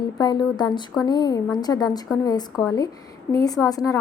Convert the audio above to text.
ఉల్లిపాయలు దంచుకొని మంచిగా దంచుకొని వేసుకోవాలి. నీసు వాసన.